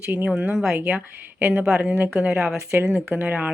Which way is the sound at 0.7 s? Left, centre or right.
Right.